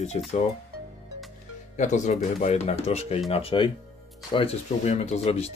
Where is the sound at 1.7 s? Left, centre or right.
Left.